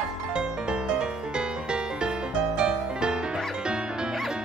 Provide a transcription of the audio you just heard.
(no speech)